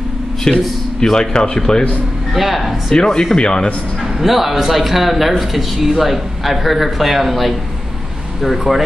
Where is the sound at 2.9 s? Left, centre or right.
Centre.